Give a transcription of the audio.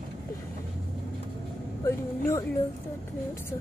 I do not love that plant.